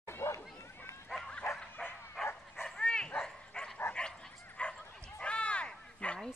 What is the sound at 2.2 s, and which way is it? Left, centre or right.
Dog, centre.